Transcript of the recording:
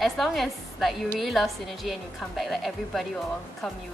As long as like you really love Synergy and you come back, like everybody will welcome you.